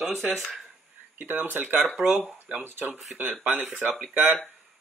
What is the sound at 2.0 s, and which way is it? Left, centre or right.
Speech, right.